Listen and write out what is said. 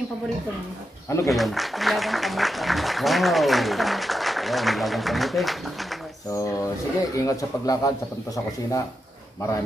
Yung paborito mo? Ano gayon? Nilagang kamote. Wow! Wow, nilagang kamote. So, sige, ingat sa paglakad, sa punta sa kusina. Marami.